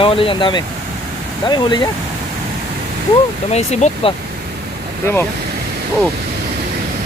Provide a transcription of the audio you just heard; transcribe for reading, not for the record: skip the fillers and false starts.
Huli niya, ang dami. Dami huli niya. Woo, may sibot pa. Hindi mo. Oo.